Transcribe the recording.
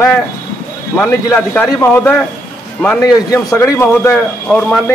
मैं माननीय जिलाधिकारी महोदय, माननीय SDM Sagri महोदय और माननीय